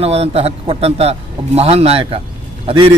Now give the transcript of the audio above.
ಹಕ್ಕು ಕೊಟ್ಟಂಥ ಒಬ್ಬ ಮಹಾನ್ ನಾಯಕ. ಅದೇ ರೀತಿ.